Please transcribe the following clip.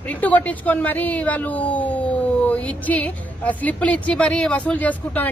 Print కొట్టించుకొని మరీ వాళ్ళు ఇచ్చి స్లిప్పులు ఇచ్చి మరీ వసూలు చేసుకుంటున్నారు.